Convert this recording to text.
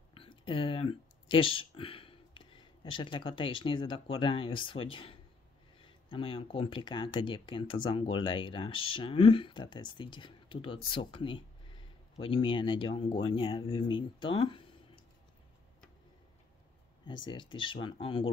És esetleg, ha te is nézed, akkor rájössz, hogy nem olyan komplikált egyébként az angol leírás sem. Tehát ezt így tudod szokni, hogy milyen egy angol nyelvű minta. Ezért is van angolul.